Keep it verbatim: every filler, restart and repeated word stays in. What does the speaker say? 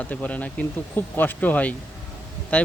পারে না, কিন্তু খুব কষ্ট হয়। তাই।